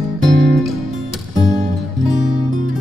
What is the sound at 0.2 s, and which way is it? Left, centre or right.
Music, centre.